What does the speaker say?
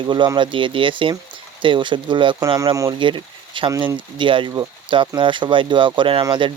এগুলো আমরা দিয়ে দিয়েছি। তো এই ওষুধগুলো এখন আমরা মুরগির সামনে দিয়ে আসবো। তো আপনারা সবাই দোয়া করেন আমাদের।